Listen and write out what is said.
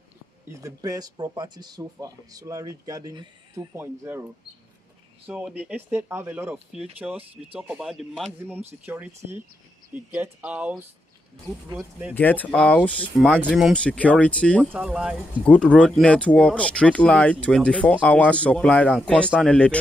Is the best property so far, Solarich Garden 2.0. So the estate have a lot of features. We talk about the maximum security, the gate house, good road network, gate house, maximum security, good road network, street light, 24-hour supply and constant electricity.